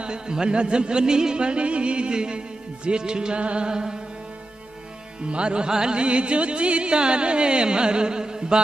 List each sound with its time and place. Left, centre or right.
0.0 s music: right
1.4 s music: right
3.3 s music: right
3.6 s music: right
5.3 s music: right